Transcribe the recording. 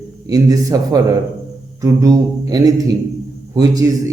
in the sufferer to do anything which is